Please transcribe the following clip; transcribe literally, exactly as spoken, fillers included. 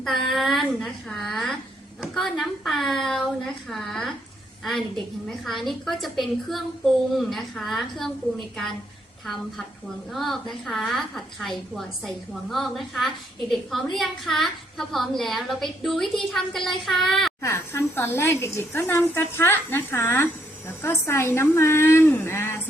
ตาลนะคะ แล้วก็น้ำเปล่านะคะอ่าเด็กๆเห็นไหมคะ นี่ก็จะเป็นเครื่องปรุงนะคะ เครื่องปรุงในการทำผัดถั่วงอกนะคะ ผัดไข่ถั่วใส่ถั่วงอกนะคะ เด็กๆพร้อมหรือยังคะ ถ้าพร้อมแล้วเราไปดูวิธีทำกันเลยค่ะ ค่ะ ขั้นตอนแรกเด็กๆก็นำกระทะนะคะ แล้วก็ใส่น้ำมันอ่า